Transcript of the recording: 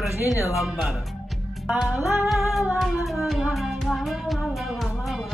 Упражнение ламбада.